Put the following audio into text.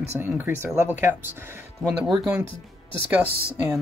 And increase their level caps. The one that we're going to discuss and